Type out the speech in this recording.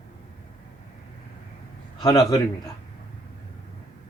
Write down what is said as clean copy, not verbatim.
하나 그립니다.